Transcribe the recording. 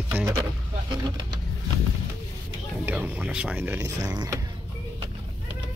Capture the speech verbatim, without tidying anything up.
Anything. I don't want to find anything.